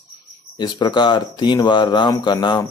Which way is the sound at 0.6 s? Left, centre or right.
Centre.